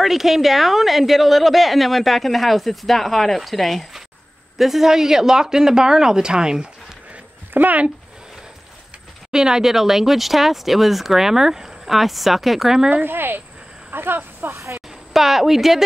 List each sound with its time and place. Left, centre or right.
0.0 s a woman's voice: centre
7.5 s speech: right
9.3 s a woman's voice: centre
13.0 s speech: right
15.1 s speech: centre